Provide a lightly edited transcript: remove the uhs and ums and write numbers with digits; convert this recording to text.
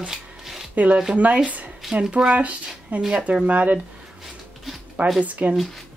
They look nice and brushed, and yet they're matted by the skin.